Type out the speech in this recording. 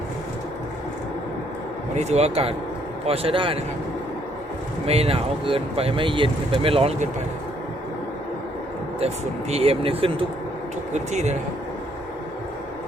วันนี้ถือว่าอากาศพอใช้ได้นะครับ ไม่หนาวเกินไปไม่เย็นเกินไปไม่ร้อนเกินไป แต่ฝุ่น PM เนี่ยขึ้นทุกพื้นที่เลยนะครับ